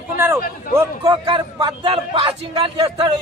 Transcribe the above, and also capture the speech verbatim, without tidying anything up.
ఉన్నారు. ఒక్కొక్కరు బద్దలు పాసింగాలు చేస్తాడు.